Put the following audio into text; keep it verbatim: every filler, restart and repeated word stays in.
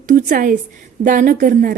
तूच आहेस दान करणारा.